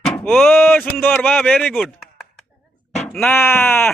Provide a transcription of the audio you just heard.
ও সুন্দর, বাহ, very good. না।